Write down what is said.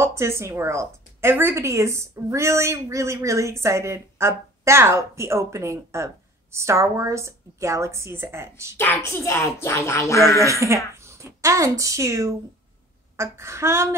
Disney World. Everybody is really, really, really excited about the opening of Star Wars Galaxy's Edge. Galaxy's Edge, yeah, yeah, yeah. Yeah. And to accommodate